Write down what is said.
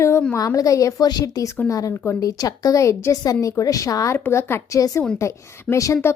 మామూలుగా A4 sheet తీసుకున్నారనుకోండి, చక్కగా edges అన్నీ కూడా షార్ప్గా కట్ చేసి ఉంటాయి. మెషిన్తో.